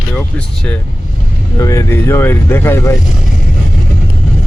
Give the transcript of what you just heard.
આપણી ઓફિસ છે. જોવેરી જોવેરી દેખાય ભાઈ.